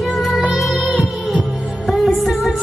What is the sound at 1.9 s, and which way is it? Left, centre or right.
Music, centre.